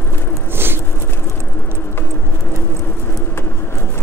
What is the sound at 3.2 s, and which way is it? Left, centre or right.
Vehicle, left.